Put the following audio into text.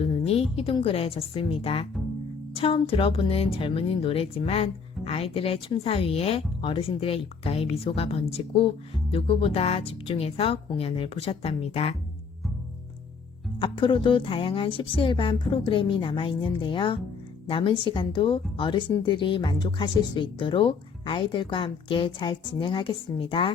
눈이 휘둥그레졌습니다. 처음 들어보는 젊은이 노래지만 아이들의 춤사위에 어르신들의 입가에 미소가 번지고 누구보다 집중해서 공연을 보셨답니다. 앞으로도 다양한 십시일반 프로그램이 남아있는데요. 남은 시간도 어르신들이 만족하실 수 있도록 아이들과 함께 잘 진행하겠습니다.